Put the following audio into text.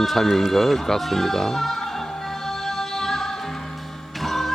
참인 것 같습니다.